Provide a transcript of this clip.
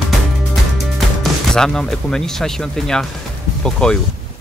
Za mną Ekumeniczna Świątynia Pokoju.